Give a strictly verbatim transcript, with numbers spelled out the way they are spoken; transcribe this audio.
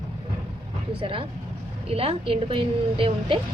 చూసారా, ఇలా ఎండిపోయిందే ఉంటే.